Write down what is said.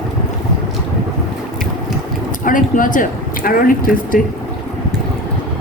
অনেক মজা আর অনেক টেস্টি।